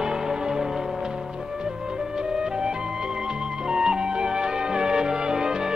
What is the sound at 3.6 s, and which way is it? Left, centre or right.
Music, right.